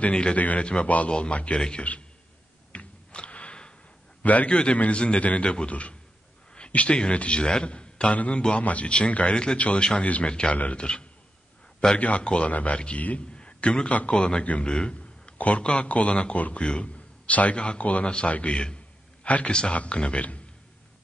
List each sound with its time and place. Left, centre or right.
0.0 s a man's voice: left
2.7 s a sound: left
4.2 s a man's voice: left
12.0 s a man's voice: left